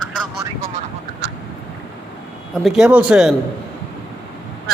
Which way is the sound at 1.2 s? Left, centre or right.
Right.